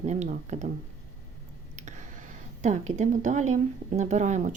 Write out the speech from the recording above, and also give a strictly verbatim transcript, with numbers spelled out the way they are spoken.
Одним накидом. Так, ідемо далі, набираємо.